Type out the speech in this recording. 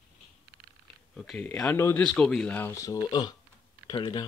Okay, I know this gonna be loud, so turn it down.